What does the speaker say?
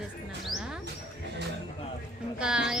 చేస్తున్నాం కదా. ఇంకా.